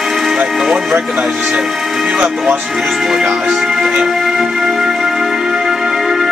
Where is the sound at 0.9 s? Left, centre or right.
Right.